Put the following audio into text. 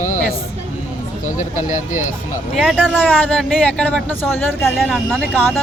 Yes. Soldier Kalyan చేస్తున్నారు. థియేటర్లో కాదండి, ఎక్కడ పెట్టిన సోల్జర్ కళ్యాణ్ అంటున్నాను. కాదని.